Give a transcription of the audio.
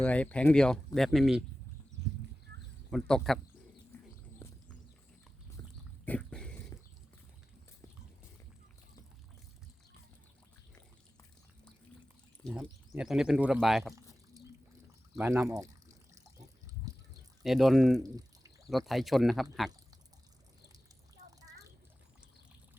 เลยแผงเดียวแดดไม่มี ฝนตกครับ นะครับเนี่ยตรงนี้เป็นรูระบายครับ ระบายน้ำออก เนี่ยโดน รถไถชนนะครับหัก